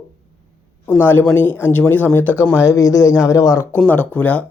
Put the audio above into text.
4 മണി 5 മണി സമയത്തൊക്കെ മഴ പെയ്ത് കഴിഞ്ഞാൽ അവരെ വർക്കും നടക്കില്ല.